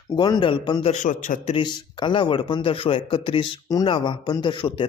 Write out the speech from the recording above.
Gondal 1536, Kalavad 1531, Unava 1533.